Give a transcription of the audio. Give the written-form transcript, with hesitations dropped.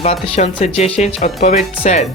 2010. Odpowiedź C.